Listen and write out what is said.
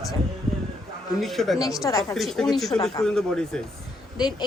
1900 টাকা। Next টা দেখাচ্ছি, 36 থেকে 46 1900 টাকা। পর্যন্ত বডি সাইজ। দেন।